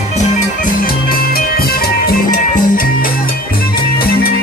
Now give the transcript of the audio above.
(no speech)